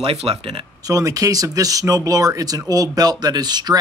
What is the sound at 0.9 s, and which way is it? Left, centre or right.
Speech, right.